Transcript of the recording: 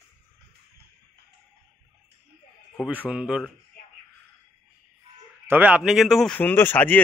খুবই সুন্দর। তবে আপনি কিন্তু খুব সুন্দর সাজিয়ে।